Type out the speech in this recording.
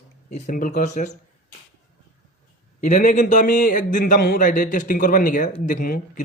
এই স্যাম্পল করা শেষ। এটা নিয়ে কিন্তু আমি একদিন দামু রাইডে টেস্টিং করবার নিকে দেখমু।